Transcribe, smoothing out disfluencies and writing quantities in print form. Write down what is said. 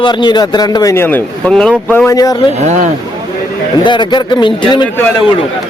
പറഞ്ഞു 22 പനിയാണ്. ഇപ്പൊ നിങ്ങൾ 30 പനി പറഞ്ഞു. എന്താ ഇടയ്ക്കിടയ്ക്ക് മിനിറ്റിന് മിനിറ്റ് വില കൂടും.